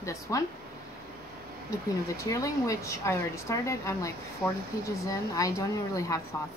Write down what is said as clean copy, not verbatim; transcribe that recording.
This one, The Queen of the Tearling, which I already started. I'm like 40 pages in. I don't really have thoughts.